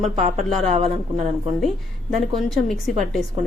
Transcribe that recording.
పాపడ్లా రావాలనుకున్నారు అనుకోండి, దాన్ని కొంచెం మిక్సీ పట్టేసుకోండి.